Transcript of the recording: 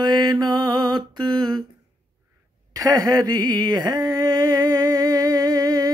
कायनात ठहरी है।